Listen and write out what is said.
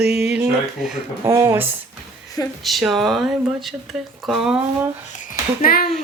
Чай, кофе, капучино. Ось. Чай, бачите, кава. Нам.